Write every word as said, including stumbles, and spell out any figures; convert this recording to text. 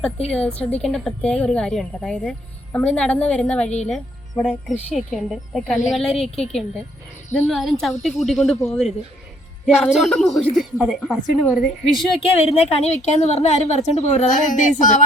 പ്രത്യേക ശ്രദ്ധിക്കേണ്ട പ്രത്യേക ഒരു കാര്യമുണ്ട്. അതായത് നമ്മൾ നടന്നു വരുന്ന വഴിയിൽ ഇവിടെ കൃഷിയൊക്കെ ഉണ്ട്, കണിവെള്ളരിയൊക്കെ ഉണ്ട്. ഇതൊന്നും ആരും ചവിട്ടി കൂട്ടിക്കൊണ്ട് പോകരുത്. അതെ, പറിച്ചുകൊണ്ട് പോകരുത്. വിഷുവൊക്കെ വരുന്ന കണി വെക്കാന്ന് പറഞ്ഞാൽ ആരും പറിച്ചോണ്ട് പോകരുത്, അതാണ് ഉദ്ദേശിച്ചത്.